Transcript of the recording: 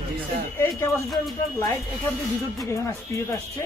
এই ক্যাপাসিটরটার লাইট এখান থেকে ভিতর দিকে এখানে স্পিড আসছে।